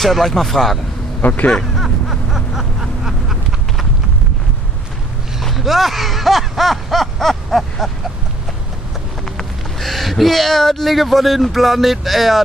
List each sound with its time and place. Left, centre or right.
0.0 s speech: centre
1.2 s speech: left
1.8 s a sound: centre
5.4 s speech: centre
9.2 s speech: centre